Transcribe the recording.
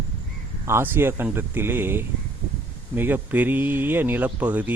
Asia கண்டத்திலே மிக பெரிய நிலப்பகுதி.